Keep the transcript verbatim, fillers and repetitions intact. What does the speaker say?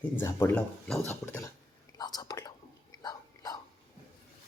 झापड लाव, लाव झापड त्याला, लाव झापड, लाव लाव लाव.